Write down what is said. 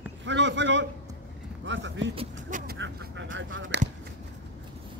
Fai gol, fai gol! Basta, finito. Dai, palla bene.